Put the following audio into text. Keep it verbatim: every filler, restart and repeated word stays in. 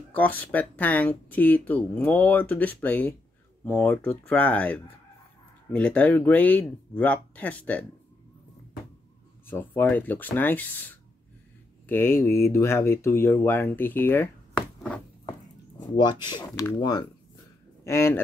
Kospet Tank T two. More to display, more to thrive. Military grade, drop tested. So far, it looks nice. Okay, we do have a two-year warranty here. Watch you want. And